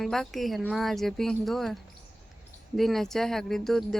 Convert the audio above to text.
બાકી હે ને માં આજે ભીંસ દોવે, દિને ચાહ આગળ દૂધ.